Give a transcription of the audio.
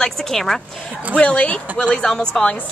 Likes the camera. Willie's almost falling asleep.